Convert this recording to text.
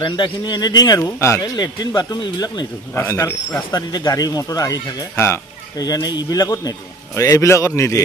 বাৰান্দাখিনি এনে দিওঁ আৰু এই লেট্ৰিন বাথৰুম এইবিলাক নিদিওঁ। ৰাস্তাত এতিয়া গাড়ী মটৰ আহি থাকে, সেইকাৰণে এইবিলাকত নিদিওঁ। এইবিলাকত নিদিয়ে।